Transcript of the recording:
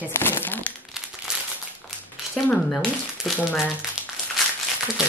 Isto é uma mão? Tipo uma... O que é?